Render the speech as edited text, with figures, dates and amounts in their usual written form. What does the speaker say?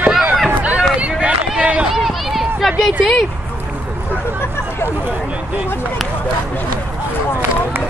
Good job, JT.